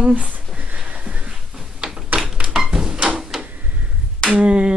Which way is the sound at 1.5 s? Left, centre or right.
Centre.